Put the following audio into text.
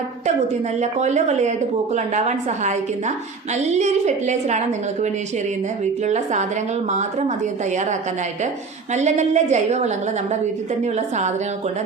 കട്ട കുത്തി നല്ല കൊല കൊലയായിട്ട് പൂക്കളുണ്ടാവാൻ സഹായിക്കുന്ന നല്ലൊരു ഫെർട്ടിലൈസറാണ് നിങ്ങൾക്ക് വേണ്ടി ഷെയർ ചെയ്യുന്നത്. വീട്ടിലുള്ള സാധനങ്ങൾ മാത്രം മതി തയ്യാറാക്കാനായിട്ട്. നല്ല നല്ല ജൈവവളങ്ങൾ നമ്മുടെ വീട്ടിൽ തന്നെയുള്ള സാധനങ്ങൾ കൊണ്ട്.